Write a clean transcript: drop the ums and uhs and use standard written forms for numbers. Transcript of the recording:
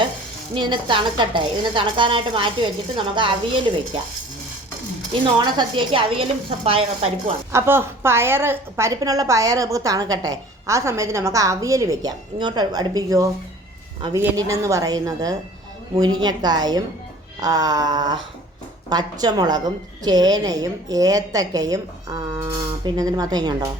ഇനി ഇതിനെ തണുക്കട്ടെ. ഇതിനെ തണുക്കാനായിട്ട് മാറ്റി വെച്ചിട്ട് നമുക്ക് അവിയൽ വെക്കാം. ഇന്ന് ഓണസദ്യക്ക് അവിയലും പരിപ്പുമാണ്. അപ്പോൾ പരിപ്പിനുള്ള പയർ നമുക്ക് തണുക്കട്ടെ. ആ സമയത്ത് നമുക്ക് അവിയൽ വെക്കാം. ഇങ്ങോട്ട് അടുപ്പിക്കുമോ? അവിയലിനെന്ന് പറയുന്നത് മുരിങ്ങക്കായും പച്ചമുളകും ചേനയും ഏത്തക്കയും പിന്നെ അതിന് മത്തങ്ങ ഉണ്ടോ?